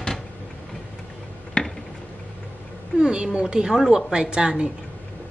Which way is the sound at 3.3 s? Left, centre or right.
Centre.